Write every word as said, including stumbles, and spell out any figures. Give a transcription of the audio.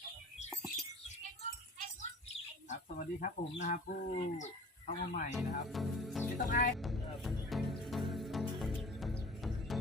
ครับสวัสดีครับผมนะครับ ผู้เข้ามาใหม่นะครับไม่ต้องอาย